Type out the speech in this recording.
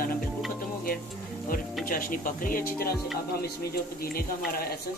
बिल्कुल ख़त्म हो गया और चाशनी पक रही है अच्छी तरह से। अब हम इसमें जो पुदीने का हमारा एसेंस।